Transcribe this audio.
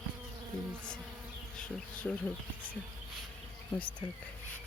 Дивіться, що робиться. Ось так.